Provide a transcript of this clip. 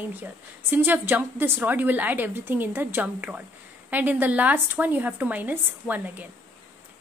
Here. Since you have jumped this rod, you will add everything in the jumped rod. And in the last one, you have to minus 1 again.